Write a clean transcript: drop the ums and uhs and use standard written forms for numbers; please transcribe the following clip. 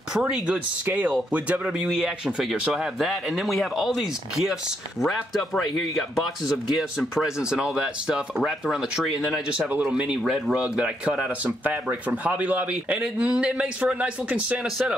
Pretty good scale with WWE action figures. So I have that, and then we have all these gifts wrapped up right here. You got boxes of gifts and presents and all that stuff wrapped around the tree, and then I just have a little mini red rug that I cut out of some fabric from Hobby Lobby, and it makes for a nice looking Santa setup.